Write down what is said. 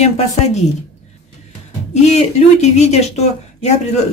Посадить. И люди, видя, что я